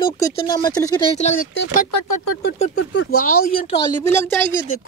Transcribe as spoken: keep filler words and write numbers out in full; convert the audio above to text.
लोग कितना मस्त इसकी ट्रेन चला के देखते हैं। पट पट पट पट पट पट पट पट। वाह, ये ट्रॉली भी लग जाएगी। देखो।